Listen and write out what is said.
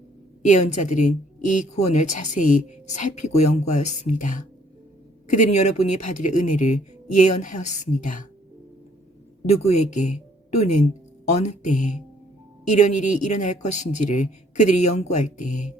예언자들은 이 구원을 자세히 살피고 연구하였습니다. 그들은 여러분이 받을 은혜를 예언하였습니다. 누구에게 또는 어느 때에 이런 일이 일어날 것인지를 그들이 연구할 때에.